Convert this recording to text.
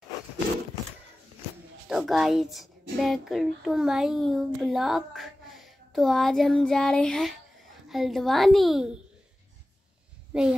तो guys welcome to my new blog. तो आज हम जा रहे हैं हल्द्वानी, नहीं।